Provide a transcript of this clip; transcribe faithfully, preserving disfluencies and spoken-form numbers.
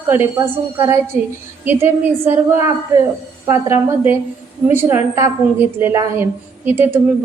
कडेपासून करायची. इथे मी सर्व आप्पे पात्रामध्ये मिश्रण टाकून घेतलेलं आहे. इथे तुम्ही.